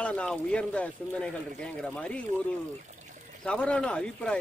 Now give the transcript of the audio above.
நான் உயர்ந்த சிந்தனைகள் இருக்கேங்கிற மாதிரி ஒரு தவறான அபிப்பிராயம்.